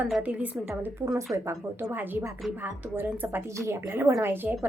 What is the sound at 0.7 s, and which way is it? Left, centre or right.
A woman's voice, right.